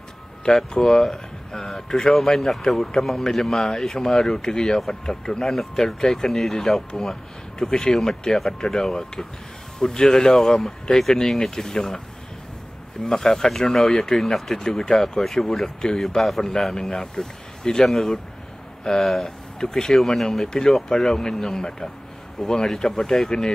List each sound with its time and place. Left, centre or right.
0.6 s speech: centre
13.0 s speech: centre